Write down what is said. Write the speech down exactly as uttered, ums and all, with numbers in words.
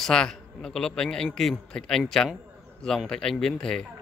Xa nó có lớp đánh ánh kim, thạch anh trắng, dòng thạch anh biến thể.